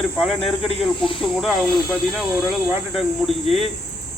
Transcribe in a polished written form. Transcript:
பல நெருக்கடிகள் கொடுத்தும் கூட அவங்களுக்கு பார்த்தீங்கன்னா ஓரளவுக்கு வாட்டர் டேங்க் முடிஞ்சு.